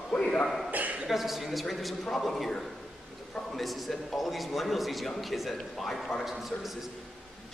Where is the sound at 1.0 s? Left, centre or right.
Centre.